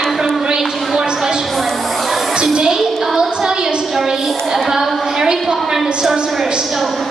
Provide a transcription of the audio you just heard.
I'm from grade 4/1. Today I will tell you a story about Harry Potter and the Sorcerer's Stone.